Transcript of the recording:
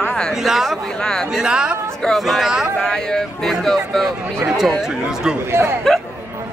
We live. We live. We live. This girl, My Desire, Big O Belt Media. Let me talk to you. Let's do it.